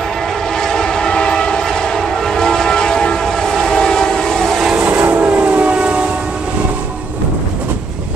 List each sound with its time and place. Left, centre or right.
0.6 s train: centre
4.8 s train: right